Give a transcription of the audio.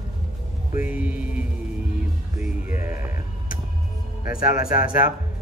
P P là sao, là sao, là sao?